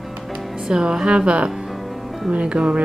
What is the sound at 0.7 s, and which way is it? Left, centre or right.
Speech, right.